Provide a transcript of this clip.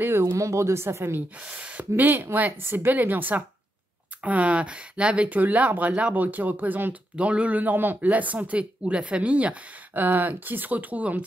Aux membres de sa famille. Mais ouais, c'est bel et bien ça. Là, avec l'arbre qui représente dans le Lenormand la santé ou la famille, qui se retrouve un